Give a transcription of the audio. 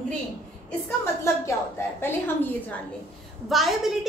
इसका मतलब क्या होता है पहले हम ये जान लें। वायबिलिटी।